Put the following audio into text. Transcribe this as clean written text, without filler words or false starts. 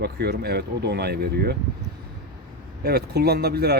Bakıyorum, evet, o da onay veriyor. Evet, kullanılabilir.